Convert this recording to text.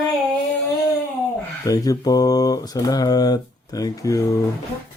Thank you po sa lahat. Thank you.